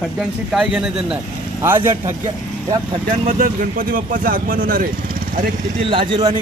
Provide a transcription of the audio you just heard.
खड्ड्यांशी काय घेणं देणं नाही. आज या खड्ड्यांमधूनच गणपती बाप्पाचं आगमन होणार आहे. अरे, किती लाजीरवाणी.